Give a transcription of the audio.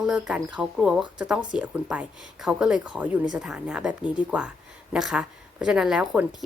เลิกกันเขากลัวว่าจะต้องเสียคุณไป เขาก็เลยขออยู่ในสถานะแบบนี้ดีกว่านะคะ เพราะฉะนั้นแล้วคนที่